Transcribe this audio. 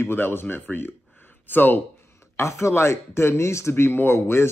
People that was meant for you. So I feel like there needs to be more wisdom.